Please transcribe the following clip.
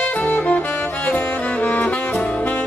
(no speech)